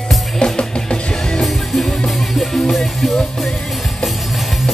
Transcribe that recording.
Tell me what you doing, get the your brain.